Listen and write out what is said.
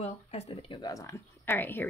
Well, as the video goes on. All right, here.